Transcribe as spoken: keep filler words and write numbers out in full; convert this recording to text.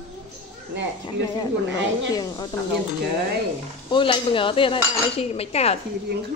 ណែវាស៊ីខ្លួនឯង ជាងឲ្យតំណង មានបង្ើយ អូយឡើងបង្ើទៀតហើយដាក់នេះស៊ីមិនកើត ស៊ីរៀង។